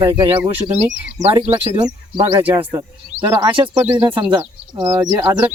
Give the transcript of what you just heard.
आहे का, ह्या गोष्टी तुम्ही बारीक लक्ष देऊन बघायच्या असतात. तर अशाच पद्धतीनं समजा जे अद्रक.